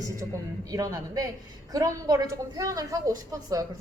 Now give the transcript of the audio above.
조금 일어나는데 그런 거를 조금 표현을 하고 싶었어요. 그래서.